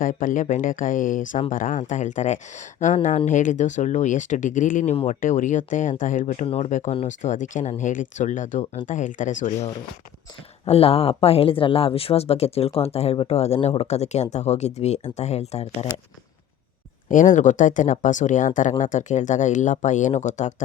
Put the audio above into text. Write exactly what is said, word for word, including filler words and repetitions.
ಕಾಯಿ ಪಲ್ಯ, ಬೆಂಡೆಕಾಯಿ ಸಾಂಬಾರಾ ಅಂತ ಹೇಳ್ತಾರೆ. ನಾನು ಹೇಳಿದ್ದು ಸುಳ್ಳು, ಎಷ್ಟು ಡಿಗ್ರೀಲಿ ನಿಮ್ಮ ಹೊಟ್ಟೆ ಉರಿಯುತ್ತೆ ಅಂತ ಹೇಳಿಬಿಟ್ಟು ನೋಡಬೇಕು ಅನ್ನಿಸ್ತು, ಅದಕ್ಕೆ ನಾನು ಹೇಳಿದ್ದು ಸುಳ್ಳದು ಅಂತ ಹೇಳ್ತಾರೆ ಸೂರ್ಯ ಅವರು. ಅಲ್ಲ, ಅಪ್ಪ ಹೇಳಿದ್ರಲ್ಲ ವಿಶ್ವಾಸ್ ಬಗ್ಗೆ ತಿಳ್ಕೊ ಅಂತ ಹೇಳಿಬಿಟ್ಟು ಅದನ್ನೇ ಹುಡ್ಕೋದಕ್ಕೆ ಅಂತ ಹೋಗಿದ್ವಿ ಅಂತ ಹೇಳ್ತಾ ಇರ್ತಾರೆ. ಏನಾದರೂ ಗೊತ್ತಾಯ್ತೇನಪ್ಪ ಸೂರ್ಯ ಅಂತ ರಂಗನಾಥ್ ಅವ್ರು ಕೇಳಿದಾಗ, ಇಲ್ಲಪ್ಪ ಏನೂ ಗೊತ್ತಾಗ್ತಾ.